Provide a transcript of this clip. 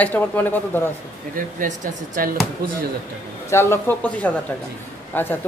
প্রাইসটা বর্তমানে কত ধরা আছে? এটার প্রাইসটা আছে 4,25,000 টাকা। 4,25,000 টাকা। আচ্ছা, তো।